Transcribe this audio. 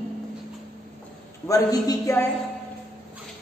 वर्गीकी क्या है?